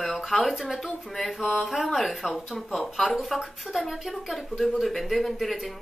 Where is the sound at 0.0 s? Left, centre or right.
Centre.